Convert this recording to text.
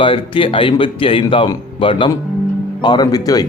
1955ஆம் வருடம் ஆரம்பித்து.